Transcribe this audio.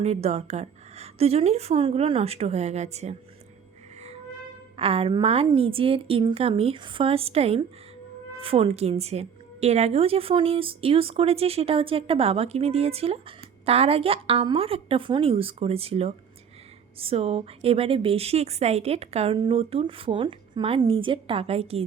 ফোনের দরকার। দুজনের ফোনগুলো নষ্ট হয়ে গেছে। আর মা নিজের ইনকামে first time phone কিনছে। এর আগেও যে ফোন ইউজ করেছে সেটা হচ্ছে একটা বাবা কিনে দিয়েছিল, তার আগে আমার একটা ফোন ইউজ করেছিল। সো এবারে বেশি এক্সাইটেড, কারণ নতুন ফোন মা নিজের টাকায় কিনছে।